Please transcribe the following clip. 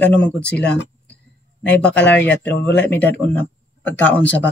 Ano man gud sila. Nay baccalaureate pero wala mi dad-on na pagkaon sa.